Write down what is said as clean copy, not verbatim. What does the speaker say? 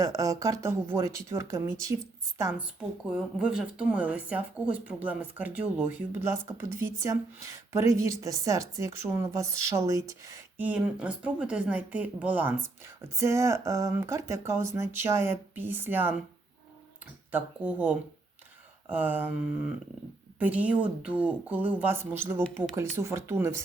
Карта говорить: четверка мечів, стан спокою. Ви вже втомилися, в когось проблеми з кардіологією, будь ласка, подивіться. Перевірте серце, якщо воно у вас шалить, і спробуйте знайти баланс. Це карта, яка означає після такого періоду, коли у вас, можливо, по колесу фортуни все.